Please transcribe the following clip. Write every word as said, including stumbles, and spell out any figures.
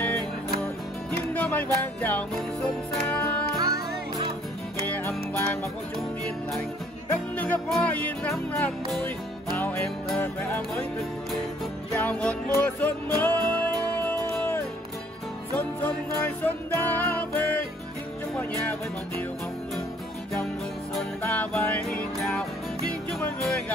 Những đó mai vàng chào mừng xuân sang, nghe âm vang và con chú yên lành, đất nước gấp hoa yên ấm an vui, bao em thơ khỏe mới tươi cười, chào một mùa xuân mới. Xuân xuân ơi xuân đã về, kính chúc mọi nhà với mọi điều mong ước, trong mừng xuân ta vẫy chào, kính chúc mọi người.